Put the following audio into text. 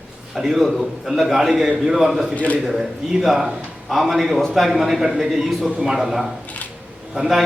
ಅಲ್ಲಿ ಇರೋದು ಎಲ್ಲ ಗಾಳಿಗೆ ಬೀಳುವಂಥ ಸ್ಥಿತಿಯಲ್ಲಿದ್ದೇವೆ. ಈಗ ಆ ಮನೆಗೆ ಹೊಸದಾಗಿ ಮನೆ ಕಟ್ಟಲಿಕ್ಕೆ ಈ ಸ್ವತ್ತು ಮಾಡಲ್ಲ, ಕಂದಾಯ.